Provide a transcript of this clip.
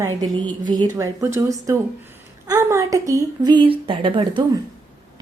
మైథిలి వీర్ వైపు చూస్తూ. ఆ మాటకి వీర్ తడబడుతూ.